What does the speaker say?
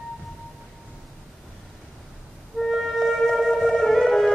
(no speech)